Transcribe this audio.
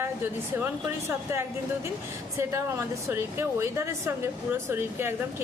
যদি সেবন করি সপ্তাহে একদিন দুদিন, সেটাও আমাদের শরীরকে ওয়েদারের সঙ্গে পুরো শরীরকে একদম।